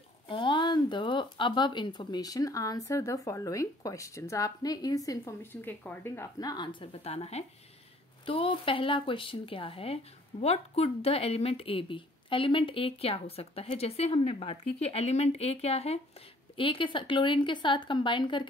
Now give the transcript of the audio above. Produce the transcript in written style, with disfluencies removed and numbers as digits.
On the above information answer the following questions. आपने इस information के अकॉर्डिंग अपना आंसर बताना है। तो पहला क्वेश्चन क्या है, what could the element A be? Element A क्या हो सकता है? जैसे हमने बात की कि एलिमेंट ए क्या है, ए के साथ क्लोरीन के साथ कंबाइन करके।